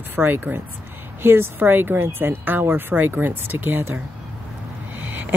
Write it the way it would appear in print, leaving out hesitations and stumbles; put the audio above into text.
Fragrance, his fragrance and our fragrance together.